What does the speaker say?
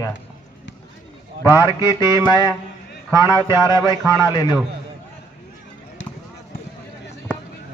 बाहर की टीम है, खाना तैयार है भाई, खाना ले लो।